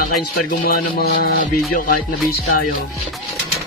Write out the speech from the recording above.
Nakaka-inspire gumawa ng mga video kahit na busy tayo.